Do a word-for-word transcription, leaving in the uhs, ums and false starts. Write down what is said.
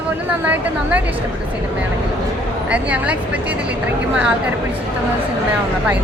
പോലും നന്നായിട്ട് നന്നായിട്ട് ഇഷ്ടപ്പെട്ടു സിനിമയാണെങ്കിലും. അതായത് ഞങ്ങൾ എക്സ്പെക്ട് ചെയ്തില്ല ഇത്രയ്ക്കും ആൾക്കാരെ പിടിച്ചിരുത്തുന്ന ഒരു സിനിമയാവുന്നു. അപ്പം.